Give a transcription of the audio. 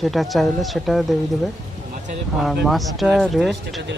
সেটা চাইলে সেটা দিয়ে দেবে। আর মাছটা রেট।